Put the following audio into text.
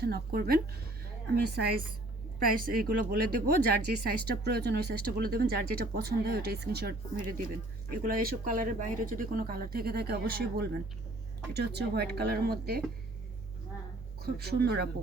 Knock করবেন। আমি size, price এগুলো বলে দেবো। যার যে সাইজটা প্রয়োজন ওই সাইজটা বলে দেবেন, যার যেটা পছন্দ হয় ওইটা স্ক্রিনশট মেরে দিবেন। এগুলো এইসব কালারের বাইরে যদি কোনো কালার থেকে থাকে অবশ্যই বলবেন। এটা হচ্ছে হোয়াইট কালারের মধ্যে, খুব সুন্দর আপু।